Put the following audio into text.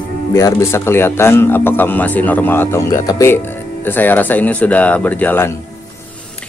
Biar bisa kelihatan apakah masih normal atau enggak. Tapi saya rasa ini sudah berjalan.